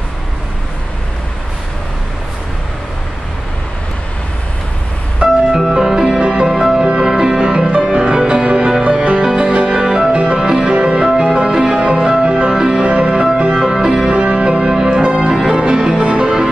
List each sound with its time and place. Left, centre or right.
5.2 s music: centre
7.2 s music: right
9.7 s music: centre
10.1 s music: right
10.4 s music: right
10.7 s music: right
11.1 s music: right
12.8 s music: right
15.5 s music: right